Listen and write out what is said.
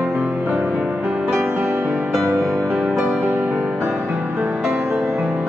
(no speech)